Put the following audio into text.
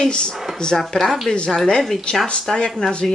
Zaprawy, zalewy, ciasta, jak